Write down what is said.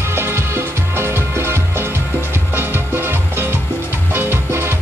(no speech)